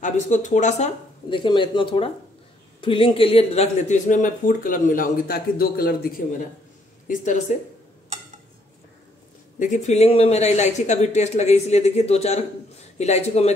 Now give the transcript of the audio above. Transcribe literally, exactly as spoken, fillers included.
अब इसको थोड़ा सा देखिए, मैं इतना थोड़ा फीलिंग के लिए रख लेती हूँ। इसमें मैं फूड कलर मिलाऊंगी ताकि दो कलर दिखे मेरा। इस तरह से देखिए फीलिंग में मेरा इलायची का भी टेस्ट लगे, इसलिए देखिए दो चार इलायची को मैं।